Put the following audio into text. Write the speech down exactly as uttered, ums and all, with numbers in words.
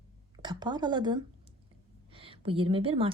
Kapı araladın. Bu iyirmi bir Mart.